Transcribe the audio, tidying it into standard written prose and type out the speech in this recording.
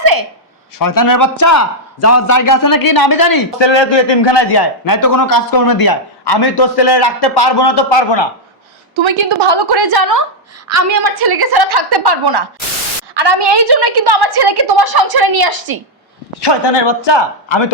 আছে? শয়তানের বাচ্চা, যাওয়ার জায়গা আছে নাকি না আমি জানি। ছেলেরা তুই এতিমখানায় দিয়ায়, নাই তো কোনো কাজকর্মে দিয়ায়। আমি তোর ছেলে রাখতে পারবো না তো পারবো না। তুমি কিন্তু ভালো করে জানো আমি আমার ছেলেকে ছাড়া থাকতে পারবো না, আর আমি এই জন্য কিন্তু আমার ছেলেকে তোমার সংসারে নিয়ে আসছি। শয়তানের বাচ্চা, আমি।